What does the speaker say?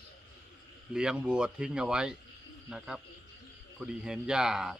เลี้ยงวัวทิ้งเอาไว้ นะครับ พอดีเห็นหญ้า